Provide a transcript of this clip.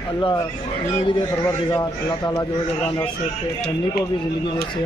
अल्लाह ज़िंदगी दे परवरदिगार, अल्लाह ताला जो है जबरान से फैमिली को भी ज़िंदगी दे।